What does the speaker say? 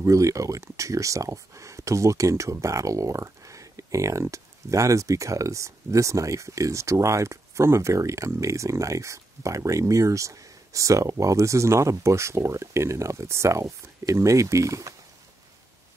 Really owe it to yourself to look into a Battlelore, and that is because this knife is derived from a very amazing knife by Ray Mears. So while this is not a Bushlore in and of itself, it may be.